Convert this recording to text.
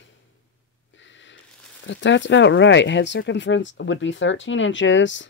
But that's about right. Head circumference would be 13 inches.